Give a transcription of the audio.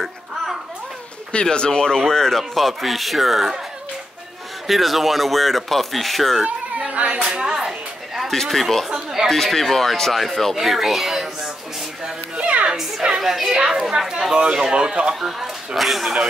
He doesn't want to wear the puffy shirt. He doesn't want to wear the puffy shirt. These people aren't Seinfeld people. Yeah. I thought it was a low talker, so he didn't know.